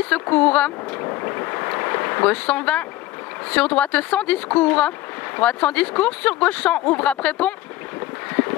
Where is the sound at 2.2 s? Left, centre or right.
Left.